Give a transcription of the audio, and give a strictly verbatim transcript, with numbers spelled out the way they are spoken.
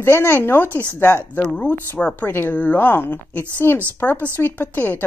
Then I noticed that the roots were pretty long. It seems purple sweet potato